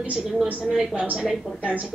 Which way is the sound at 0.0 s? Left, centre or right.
Right.